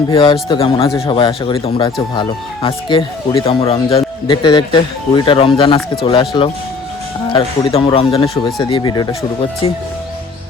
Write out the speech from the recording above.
Viewers, তো কেমন আছে সবাই? আশা করি তোমরা আছো ভালো। আজকে 20তম রমজান, দেখতে দেখতে 20টা রমজান আজকে চলে আসলো। আর 20তম রমজানের শুভেচ্ছা দিয়ে ভিডিওটা শুরু করছি।